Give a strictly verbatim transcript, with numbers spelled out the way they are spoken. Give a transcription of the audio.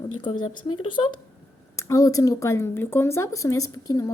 Обліковий запис Microsoft. Але цим локальним обліковим записом я спокійно можу.